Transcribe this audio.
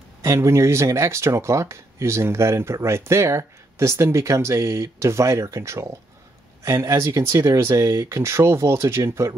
And when you're using an external clock, using that input right there, this then becomes a divider control. And as you can see, there is a control voltage input.